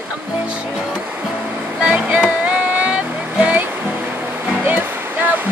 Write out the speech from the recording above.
I miss you like every day. If that.